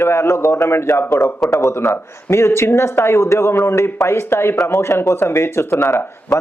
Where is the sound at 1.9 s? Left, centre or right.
Left.